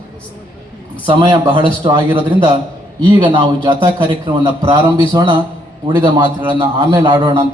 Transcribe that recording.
ಸಮಯ ಬಹಳಷ್ಟು ಆಗಿರೋದ್ರಿಂದ ಈಗ ನಾವು ಜಾಥಾ ಕಾರ್ಯಕ್ರಮವನ್ನು ಪ್ರಾರಂಭಿಸೋಣ, ಉಳಿದ ಮಾತುಗಳನ್ನು ಆಮೇಲೆ ಆಡೋಣ.